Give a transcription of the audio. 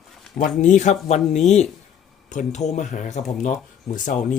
วันนี้ครับ วันนี้เพิ่นโทรมาหาครับผมเนาะ มื้อเช้านี้